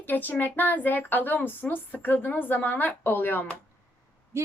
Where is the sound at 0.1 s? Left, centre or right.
Left.